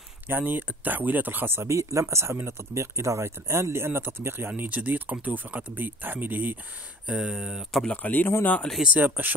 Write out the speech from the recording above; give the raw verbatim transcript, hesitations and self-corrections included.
يعني التحويلات الخاصة بي. لم أسحب من التطبيق إلى غاية الآن لأن التطبيق يعني جديد، قمت فقط بتحميله آه، قبل قليل. هنا الحساب.